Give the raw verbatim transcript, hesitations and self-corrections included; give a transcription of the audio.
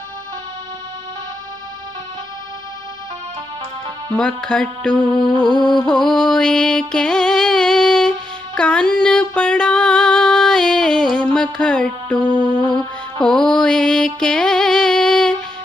मखट्टू होए के कन पड़ाए, मखट्टू होए के।